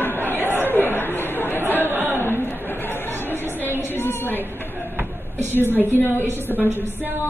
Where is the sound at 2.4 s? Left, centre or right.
Left.